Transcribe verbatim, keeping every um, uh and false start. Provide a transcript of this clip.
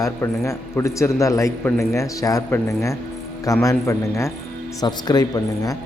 பண்ணுங்கள். பிடிச்சிருந்தா லைக் பண்ணுங்கள், ஷேர் பண்ணுங்கள், கமெண்ட் பண்ணுங்கள், சப்ஸ்கிரைப் பண்ணுங்கள்.